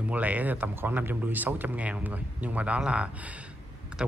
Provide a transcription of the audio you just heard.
Mua lẻ thì tầm khoảng 550 600 ngàn mọi người. Nhưng mà đó là.